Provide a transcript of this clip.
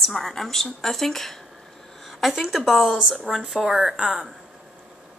Smart. I think the balls run for